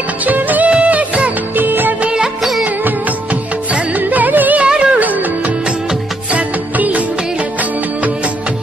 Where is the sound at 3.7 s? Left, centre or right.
Right.